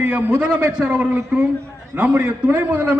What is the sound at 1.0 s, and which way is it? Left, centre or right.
A man's voice, centre.